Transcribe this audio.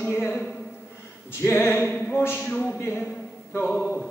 Dzień po ślubie to.